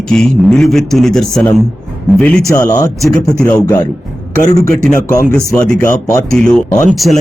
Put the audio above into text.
నిలువెత్తు నిదర్శనం వెలిచాల జగపతిరావు గారు. కరుడుగట్టిన కాంగ్రెస్ వాదిగా పార్టీలో అంచెల.